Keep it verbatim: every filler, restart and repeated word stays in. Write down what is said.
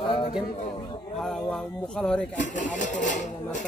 Degan. Waa muuqaal hore ka arkeen aabo Soomaaliyeed.